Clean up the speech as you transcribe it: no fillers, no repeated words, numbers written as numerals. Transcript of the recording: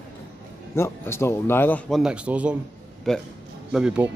No, it's not open either. One next door's open, but maybe bolt.